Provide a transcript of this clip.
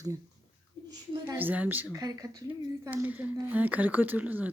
Güzelmiş ama. Karikatürlü mü zannediyorsun? Ha, karikatürlü zaten.